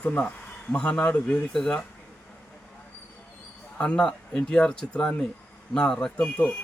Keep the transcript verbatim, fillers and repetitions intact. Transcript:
మహానాడు వేదికగా అన్న ఎన్టీఆర్ చిత్రాన్ని నా రక్తంతో.